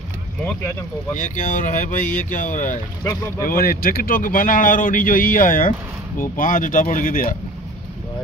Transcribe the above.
मोह ते अचन को बस। ये क्या हो रहा है भाई, ये क्या हो रहा है? बस बस बस। वो टिकटॉक बनाण वारो नी जो ई आया वो 5 टपड़ किथे आ।